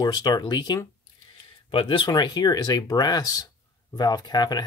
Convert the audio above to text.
Or start leaking. But this one right here is a brass valve cap, and it